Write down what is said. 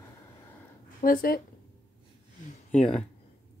Was it? Yeah.